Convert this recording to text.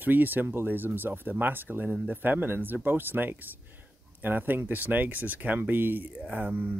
Three symbolisms of the masculine and the feminine. They're both snakes. And I think the snakes can be